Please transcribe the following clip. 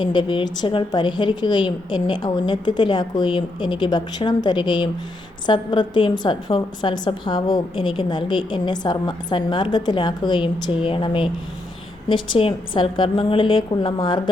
എന്റെ വീഴ്ചകൾ പരിഹരിക്കുകയും എന്നെ ഔന്നത്യത്തിലാക്കുകയും എനിക്ക് ഭക്ഷണം തരികയും സദ്വൃത്തിയും സൽസ്വഭാവവും എനിക്ക് നൽകി എന്നെ സന്മാർഗത്തിലാക്കുകയും ചെയ്യണമേ. നിശ്ചയം സൽക്കർമ്മങ്ങളിലേക്കുള്ള മാർഗം.